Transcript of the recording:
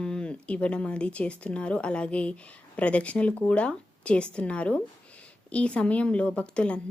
ఇవ్వడం అది చేస్తున్నారు. అలాగే ప్రదక్షిణలు కూడా చేస్తున్నారు. ఈ సమయంలో భక్తులందరూ.